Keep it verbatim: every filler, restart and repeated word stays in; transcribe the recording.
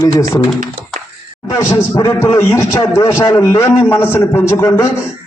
తెలియజేస్తున్నా. కాంపిటీషన్ స్పిరిట్లో ఈర్ష్య ద్వేషాలు లేని మనసుని పెంచుకోండి.